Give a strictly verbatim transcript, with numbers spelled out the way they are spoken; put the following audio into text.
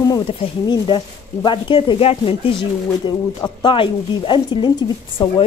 هم متفهمين ده. وبعد كده ترجعي تمنتجي وت- وتقطعي، وبيبقى انت اللي انت بتصوريه.